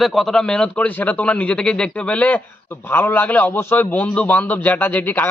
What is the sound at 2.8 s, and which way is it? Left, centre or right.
A man's voice, left.